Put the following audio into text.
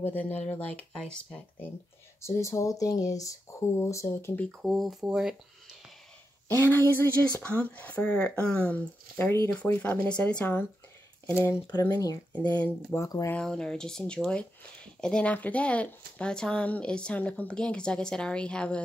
With another like ice pack thing. So this whole thing is cool, so it can be cool for it. And I usually just pump for 30 to 45 minutes at a time, and then put them in here, and then walk around or just enjoy. And then after that, by the time it's time to pump again, because like I said, I already have a